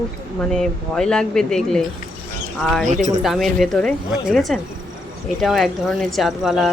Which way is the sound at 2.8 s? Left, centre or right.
Right.